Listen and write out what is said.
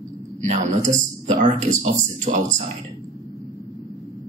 Now notice the arc is offset to outside.